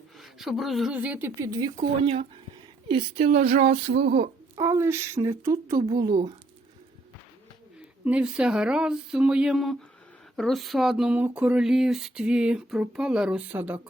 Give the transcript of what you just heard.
Щоб розгрузити підвіконня із стелажа свого, але ж не тут то було. Не все гаразд у моєму розсадному королівстві. Пропала розсада.